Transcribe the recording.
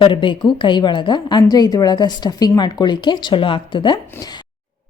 ಬರಬೇಕು ಕೈ ಒಳಗೆ. ಅಂದರೆ ಇದ್ರೊಳಗೆ ಸ್ಟಫಿಂಗ್ ಮಾಡ್ಕೊಳ್ಳಿಕ್ಕೆ ಚಲೋ ಆಗ್ತದೆ.